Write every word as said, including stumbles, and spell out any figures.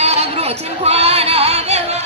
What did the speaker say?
አብሮት እንኳን አበባ።